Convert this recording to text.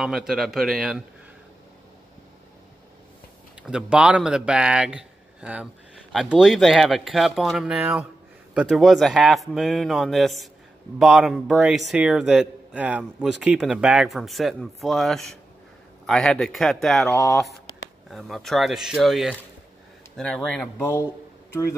Grommet that I put in. The bottom of the bag, I believe they have a cup on them now, but there was a half moon on this bottom brace here that was keeping the bag from sitting flush. I had to cut that off. I'll try to show you. Then I ran a bolt through the